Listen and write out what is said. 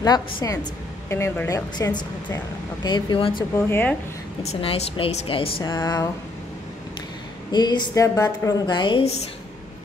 Luxent. Remember, Luxent Hotel. Okay, if you want to go here, it's a nice place, guys. So this is the bathroom, guys.